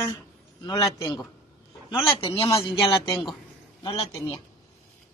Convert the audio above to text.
No la tengo. No la tenía, más bien ya la tengo. No la tenía.